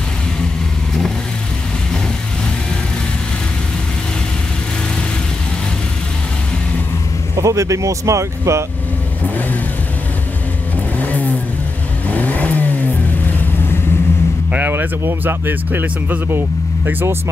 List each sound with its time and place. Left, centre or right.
7.3 s speech: right
11.0 s vehicle: left
14.7 s speech: right